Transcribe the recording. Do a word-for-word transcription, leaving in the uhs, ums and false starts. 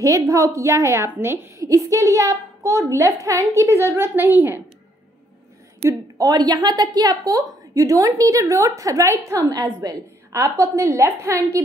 भेदभाव किया है आपने, इसके लिए आपको लेफ्ट हैंड की भी जरूरत नहीं है। और यहां तक कि आपको you don't need a right thumb as well. आपको अपने लेफ्ट हैंड की।